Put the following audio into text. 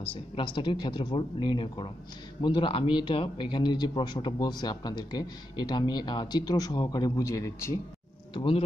আছে। রাস্তাটির ক্ষেত্রফল নির্ণয় করো। বন্ধুরা, আমি এটা এখানে যে প্রশ্নটা বলছে আপনাদেরকে, এটা আমি চিত্র সহকারে বুঝিয়ে দিচ্ছি। তো বন্ধুরা,